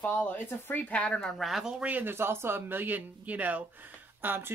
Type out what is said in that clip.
Follow. It's a free pattern on Ravelry, and there's also a million, you know,